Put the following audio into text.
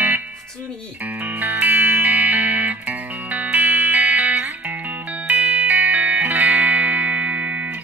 普通にいい。